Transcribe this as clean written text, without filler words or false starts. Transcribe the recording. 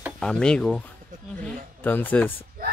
amigo. Entonces,